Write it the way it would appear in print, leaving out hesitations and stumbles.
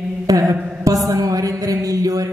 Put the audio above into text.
possano rendere migliore.